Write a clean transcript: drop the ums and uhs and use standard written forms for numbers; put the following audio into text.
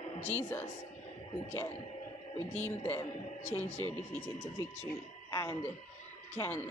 Jesus, who can redeem them, change their defeat into victory, and can